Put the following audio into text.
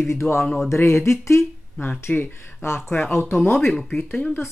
Individualno odrediti, znači ako je automobil u pitanju, da.